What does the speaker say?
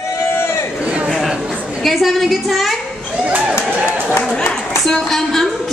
You guys having a good time? So I'm